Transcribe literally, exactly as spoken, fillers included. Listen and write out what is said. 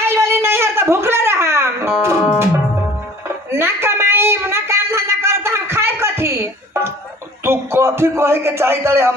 आइल वाली नैहर त भूखले रहम, ना कमाई ना काम धंधा करब त हम खाएब कथी? तू कथी कहे के चाही तारे? हम।